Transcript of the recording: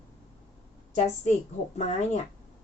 Justice 6ไม้เนี่ย